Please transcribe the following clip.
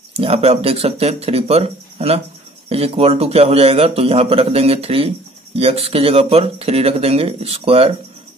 यहाँ पे आप देख सकते हैं 3 पर, है ना, is equal to क्या हो जाएगा, तो यहाँ पर रख देंगे 3, एक्स के जगह पर 3 रख देंगे स्क्वायर।